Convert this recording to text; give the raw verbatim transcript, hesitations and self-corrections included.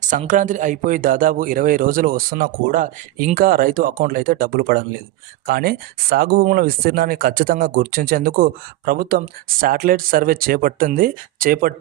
సంక్రాంతి అయిపోయి దాదాపు ఇరవై రోజులు వస్తున్నా కూడా ఇంకా రైతు అకౌంట్లో అయితే డబ్బులు పడడం లేదు. కానీ సాగు భూముల విస్తీర్ణాన్ని ఖచ్చితంగా గుర్తించేందుకు ప్రభుత్వం శాటిలైట్ సర్వే చేపట్టింది. చేపట్టి.